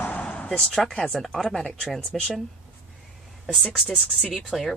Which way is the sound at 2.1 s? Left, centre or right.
Left.